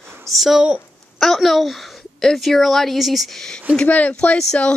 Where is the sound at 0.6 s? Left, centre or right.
Centre.